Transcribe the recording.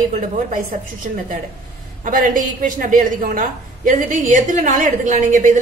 Equal to 4 by substitution method. அப்ப ரெண்டு equation அப்படியே எழுதிக்கோங்கடா. எழுதிட்டு எதுலனாலும் எடுத்துக்கலாம். நீங்க இப்ப இதுல.